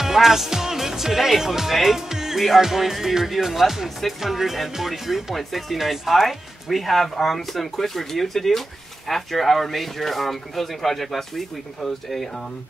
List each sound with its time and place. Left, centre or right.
0.0 s speech: centre